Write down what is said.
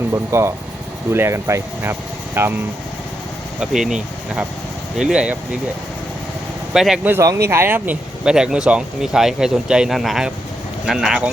บนก็ดูแลกันไปนะครับ ตาม ประเพณีนะครับเรื่อยๆครับเรื่อยๆใบแท็กมือสองมีขายนะครับนี่ใบแท็กมือสองมีขายใครสนใจหนาๆครับหนาๆของ